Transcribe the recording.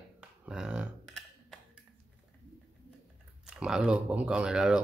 Đó. Mở luôn bốn con này ra luôn.